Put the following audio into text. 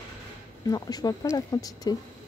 Non, je vois pas la quantité.